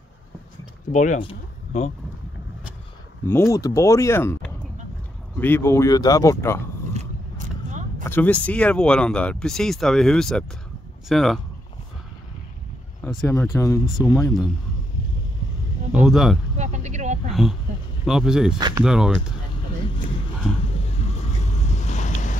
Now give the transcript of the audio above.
Till borgen? Ja. Mot borgen! Vi bor ju där borta. Jag tror vi ser våran där, precis där vid huset. Ser du? Jag ser om jag kan zooma in den. Ja, där. Bakom det gråa panelet. Ja, precis. Där har vi det.